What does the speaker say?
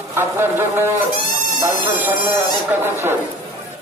আপনার জন্য বাইকের সামনে অপেক্ষা করছেন।